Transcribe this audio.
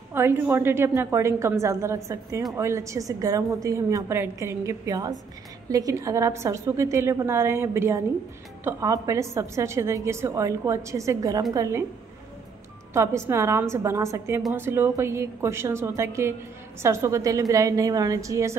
Oil की quantity अपने according कम ज़्यादा रख सकते हैं। ऑयल अच्छे से गर्म होते ही हम यहाँ पर ऐड करेंगे प्याज। लेकिन अगर आप सरसों के तेल में बना रहे हैं बिरयानी तो आप पहले सबसे अच्छे तरीके से ऑयल को अच्छे से गर्म कर लें, तो आप इसमें आराम से बना सकते हैं। बहुत से लोगों का ये क्वेश्चन होता है कि सरसों के तेल में बिरयानी नहीं बनानी चाहिए, ऐसा।